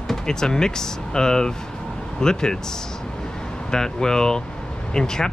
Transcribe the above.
It's a mix of lipids that will encapsulate.